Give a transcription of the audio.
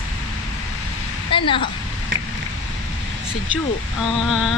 Tak nak. Sejuk.